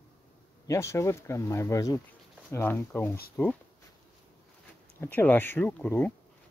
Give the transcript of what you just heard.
Ia să văd că am mai văzut la încă un stup același lucru.